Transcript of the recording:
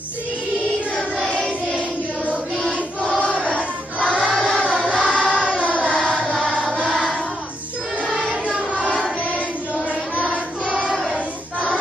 See the blazing Yule before us. La la la la la la la la la. Strike the harp and join the chorus.